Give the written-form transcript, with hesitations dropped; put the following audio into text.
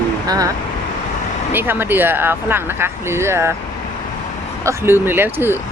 อ่าฮะ นี่ค่ะมะเดื่อฝรั่งนะคะ หรือ เออลืมเลยแล้วชื่อ